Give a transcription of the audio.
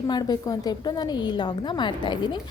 ಮಾಡಬೇಕು ಅಂತ ಹೇಳ್ಬಿಟ್ಟು ನಾನು ಈ ಲಾಗ್ನ ಮಾಡ್ತಾಯಿದ್ದೀನಿ.